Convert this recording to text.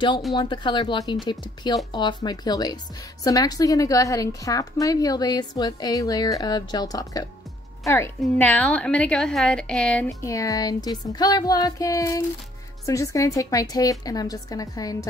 Don't want the color blocking tape to peel off my peel base. So I'm actually gonna go ahead and cap my peel base with a layer of gel top coat. All right, now I'm gonna go ahead and do some color blocking. So I'm just gonna take my tape and I'm just gonna kind